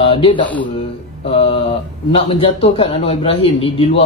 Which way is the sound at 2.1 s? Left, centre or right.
Centre.